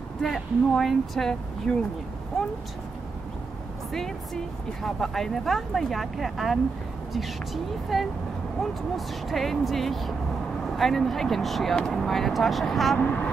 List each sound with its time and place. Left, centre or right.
0.2 s speech: centre
2.3 s a sound: centre
3.9 s speech: centre
13.0 s speech: centre